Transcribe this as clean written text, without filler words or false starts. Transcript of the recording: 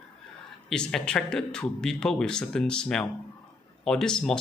It's attracted to people with certain smell. Or this